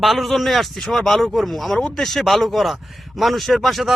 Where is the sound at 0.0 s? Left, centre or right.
Centre.